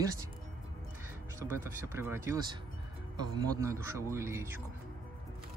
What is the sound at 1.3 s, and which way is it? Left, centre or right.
Speech, centre.